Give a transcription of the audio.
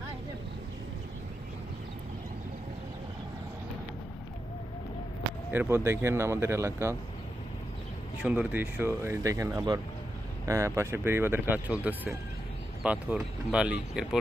এরপর দেখেন আমাদের এলাকা, কি সুন্দর দৃশ্য। এই দেখেন আবার পাশে বেড়িবাঁধের কাজ চলতেছে, পাথর বালি। এরপর।